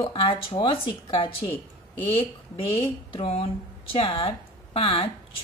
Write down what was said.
આ 6 સિક્કા છે. 1, 2, 3, 4, 5.